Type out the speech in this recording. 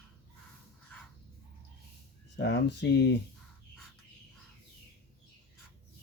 34.